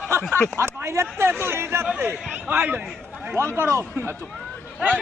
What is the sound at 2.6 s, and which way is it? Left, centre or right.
Speech, right.